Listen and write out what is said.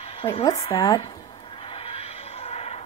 Wait, what's that?